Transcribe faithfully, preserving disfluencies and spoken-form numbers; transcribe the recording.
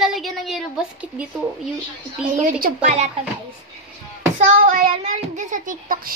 Lalagyan ng yellow basket dito. You, dito YouTube pala to, guys. So, ayan, meron din sa TikTok.